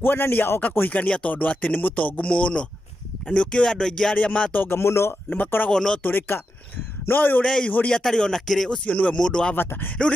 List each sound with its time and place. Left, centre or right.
0.0 s speech: left; by 4.2 s centre
4.2 s speech: left
4.6 s speech: left
5.3 s speech: left
5.7 s speech: centre
6.0 s a man's voice: left
7.4 s speech: centre
8.7 s speech: left
9.6 s a man's voice: left